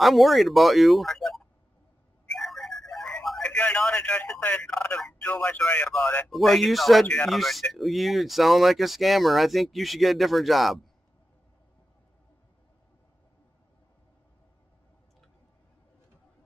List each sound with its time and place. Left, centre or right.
0.0 s speech: centre
2.3 s music: centre
3.5 s a sound: centre
4.4 s speech: centre
6.2 s speech: centre